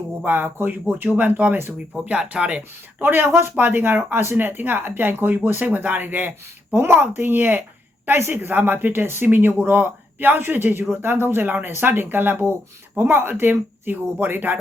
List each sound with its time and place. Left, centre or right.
0.3 s speech: right; by 2.6 s centre
3.0 s speech: right